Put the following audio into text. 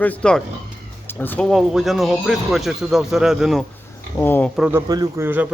Ось так. Сховав водяного оприскувача сюди всередину. О, правда, пилюкою вже.